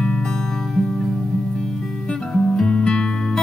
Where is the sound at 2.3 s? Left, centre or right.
Centre.